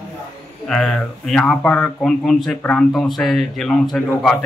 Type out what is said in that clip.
यहाँ पर कौन कौन से प्रांतों से, जिलों से लोग आते?